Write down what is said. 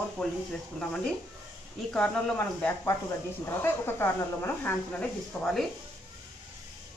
Foldings వేసుకుందామండి. ఈ కార్నర్లో మనం back part cut చేసిన తర్వాత ఒక కార్నర్లో మనం హ్యాండ్స్ అనేది తీసుకోవాలి.